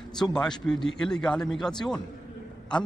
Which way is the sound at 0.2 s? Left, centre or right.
Centre.